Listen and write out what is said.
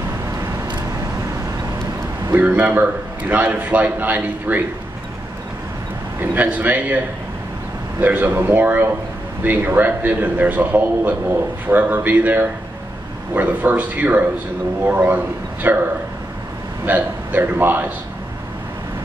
We remember United Flight 93. In Pennsylvania, there's a memorial being erected and there's a hole that will forever be there where the first heroes in the war on terror met their demise.